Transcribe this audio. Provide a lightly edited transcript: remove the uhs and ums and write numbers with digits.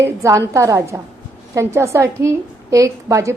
जाणता राजा, त्यांच्यासाठी एक भाजी.